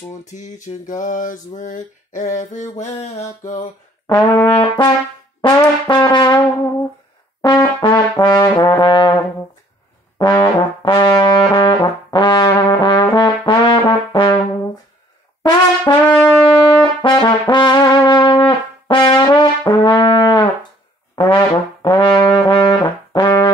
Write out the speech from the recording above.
On teaching God's word everywhere I go.